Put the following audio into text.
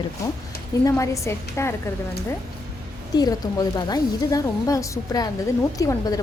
இருக்கும். இந்த மாதிரி செட்டாக இருக்கிறது வந்து 129 ரூபாய் தான். இதுதான் ரொம்ப சூப்பராக இருந்தது. 109.